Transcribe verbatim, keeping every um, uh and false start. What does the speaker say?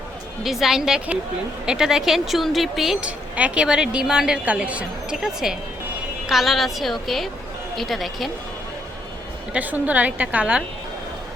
Design দেখেন, এটা দেখেন চুনরি প্রিন্ট, একেবারে ডিমান্ডের কালেকশন, ঠিক আছে? কালার আছে, ওকে। এটা দেখেন, এটা সুন্দর আরেকটা কালার।